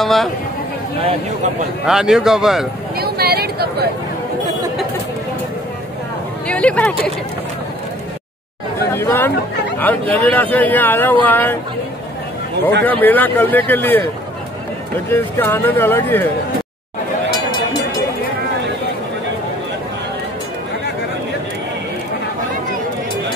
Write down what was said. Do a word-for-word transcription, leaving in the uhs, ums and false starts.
New couple. हाँ, new couple, new married couple, newly married. Vivaan आज Canada से यहाँ आया हुआ है बहुत मेला करने के लिए, लेकिन इसका आनंद अलग ही है।